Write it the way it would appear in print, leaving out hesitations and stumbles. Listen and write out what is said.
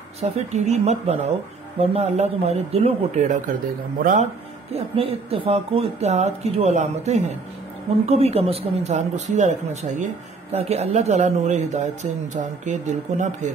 सफ़े टेढ़ी मत बनाओ वरना अल्लाह तुम्हारे दिलों को टेढ़ा कर देगा। मुराद कि अपने इत्तेफाक व इत्तेहाद की जो अलामतें हैं उनको भी कम अज़ कम इंसान को सीधा रखना चाहिए ताकि अल्लाह ताला नूर हिदायत से इंसान के दिल को ना फेर।